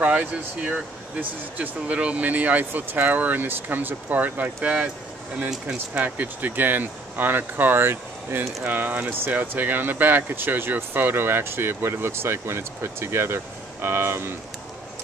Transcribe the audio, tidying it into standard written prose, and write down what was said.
Prizes here. This is just a little mini Eiffel Tower, and this comes apart like that, and then comes packaged again on a card on a sale tag. And on the back it shows you a photo actually of what it looks like when it's put together.